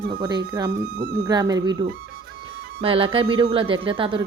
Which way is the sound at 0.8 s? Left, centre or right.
Right.